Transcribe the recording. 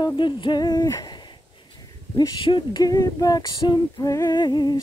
Of the day, we should give back some praise.